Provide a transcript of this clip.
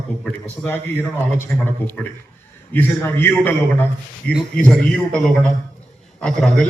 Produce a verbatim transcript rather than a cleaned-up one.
ಹೋಗ್ಬೇಡಿ, ಹೊಸದಾಗಿ ಏನೋ ಆಲೋಚನೆ ಮಾಡಕ್ ಹೋಗ್ಬೇಡಿ. ಈ ಸರಿ ನಾವು ಈ ರೂಟಲ್ಲಿ ಹೋಗೋಣ, ಈ ರೂ- ಈ ಸರಿ ಈ ರೂಟಲ್ಲಿ ಹೋಗೋಣ, ಆ ಥರ ಅದೆಲ್ಲ.